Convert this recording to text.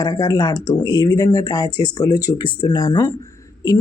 కరకరలాడుతూ ఏ విధంగా తయారు చేసుకోవాలో చూపిస్తున్నాను.